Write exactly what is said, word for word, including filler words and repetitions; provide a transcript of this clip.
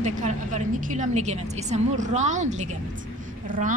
The quadriculum ligament يسموه round ligament.